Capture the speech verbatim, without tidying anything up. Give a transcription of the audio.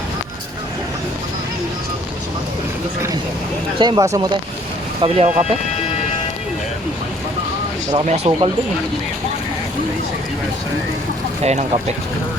Saan yung baso mo tayo? Pabili ako kape? Wala kami asukal dun eh. Ayan ang kape.